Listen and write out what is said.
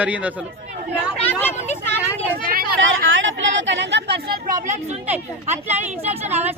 జరిగింది అసలు? సార్, ఆడపిల్లల కనుక పర్సనల్ ప్రాబ్లమ్స్ ఉంటాయి. అట్లా ఇన్స్ట్రక్షన్.